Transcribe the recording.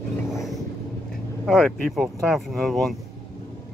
Alright, people, time for another one.